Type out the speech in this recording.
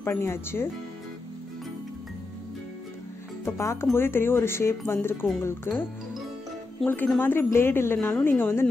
பண்ணியாச்சு. இப்போ பார்க்கும்போதே தெரியும் ஒரு ஷேப் வந்திருக்கு உங்களுக்கு. உங்களுக்கு இந்த மாதிரி பிளேடு இல்லைனாலும் நீங்கள் வந்து